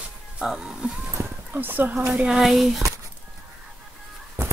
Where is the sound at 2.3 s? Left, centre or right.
Centre.